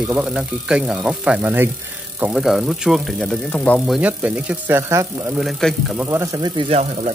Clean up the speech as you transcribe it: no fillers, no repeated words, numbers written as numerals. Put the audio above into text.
Thì các bác ấn đăng ký kênh ở góc phải màn hình, cộng với cả nút chuông để nhận được những thông báo mới nhất về những chiếc xe khác bọn em đưa lên kênh. Cảm ơn các bác đã xem hết video. Hẹn gặp lại.